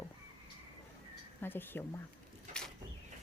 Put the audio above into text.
น่าจะเขียวมาก